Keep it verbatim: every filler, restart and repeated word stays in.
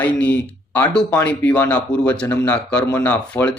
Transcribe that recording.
ગાયની આડું પાણી પીવાના પૂર્વજન્મના કર્મના ફળ.